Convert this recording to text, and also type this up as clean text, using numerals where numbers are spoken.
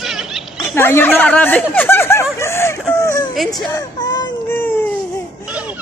Now you know Arabic. Inshallah.